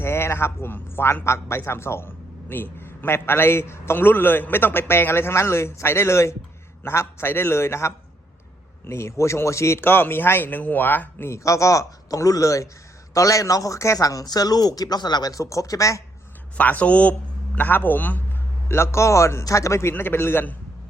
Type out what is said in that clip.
ท้นะครับผมควานปักใบ32นี่แมปอะไรตรงรุ่นเลย ไม่ต้องไปแปลงอะไรทั้งนั้นเลย ใส่ได้เลย นะครับ ใส่ได้เลยนะครับ นี่หัวชงหัวฉีดก็มีให้หนึ่งหัว นี่ก็ตรงรุ่นเลย ตอนแรกน้องเขาแค่สั่งเสื้อลูกกิ๊บล็อกสลักแหวนสูบครบใช่ไหม ฝาสูบนะครับผม แล้วก็ถ้าจะไม่ผิดน่าจะเป็นเรือน